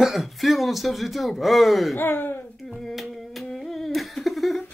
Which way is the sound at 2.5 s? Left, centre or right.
Centre.